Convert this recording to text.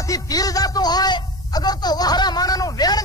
તીર જાતું હોય, અગર તો વહરા માણાનું વેણ.